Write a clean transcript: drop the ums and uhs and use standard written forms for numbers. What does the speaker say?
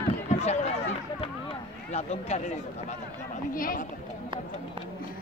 O sea, así. Las dos carreras, digo, la mata, la mata, la mata.